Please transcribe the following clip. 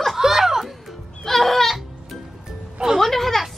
I wonder how that